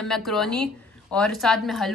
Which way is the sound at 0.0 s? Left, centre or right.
Centre.